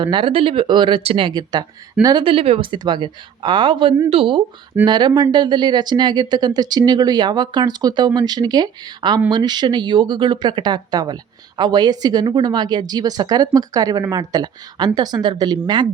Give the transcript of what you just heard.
ನರದಲ್ಲಿ ರಚನೆ ಆಗಿರ್ತಾ, ನರದಲ್ಲಿ ವ್ಯವಸ್ಥಿತವಾಗಿ ಆ ಒಂದು ನರಮಂಡಲದಲ್ಲಿ ರಚನೆ ಆಗಿರ್ತಕ್ಕಂಥ ಚಿಹ್ನೆಗಳು ಯಾವಾಗ ಕಾಣಿಸ್ಕೋತಾವ ಮನುಷ್ಯನಿಗೆ? ಆ ಮನುಷ್ಯನ ಯೋಗಗಳು ಪ್ರಕಟ ಆಗ್ತಾವಲ್ಲ, ಆ ವಯಸ್ಸಿಗೆ ಅನುಗುಣವಾಗಿ ಆ ಜೀವ ಸಕಾರಾತ್ಮಕ ಕಾರ್ಯವನ್ನು ಮಾಡ್ತಲ್ಲ, ಅಂಥ ಸಂದರ್ಭದಲ್ಲಿ.